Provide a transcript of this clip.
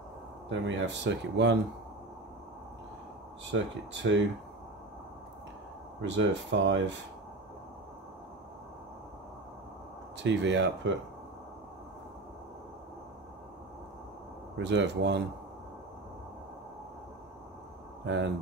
Then we have circuit 1, circuit 2, reserve 5, TV output, reserve 1, and